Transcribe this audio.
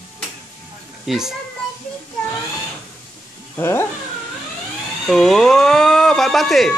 Isso. Hã? Oh, vai bater.